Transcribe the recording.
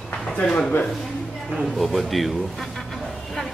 Overdue.